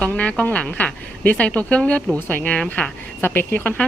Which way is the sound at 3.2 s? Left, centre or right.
Left.